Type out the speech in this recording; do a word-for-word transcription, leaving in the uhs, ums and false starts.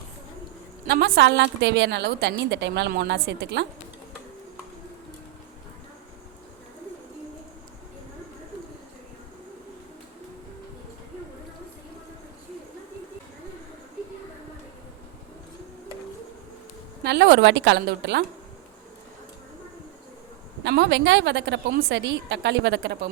நம்ம சால்னாக்கு தேவையான அளவு தண்ணி இந்த டைமில் நம்ம ஒன்றா சேர்த்துக்கலாம். நல்லா ஒரு வாட்டி கலந்து விட்டுலாம். நம்ம வெங்காயம் வதக்கிறப்பவும் சரி, தக்காளி வதக்கிறப்பவும்.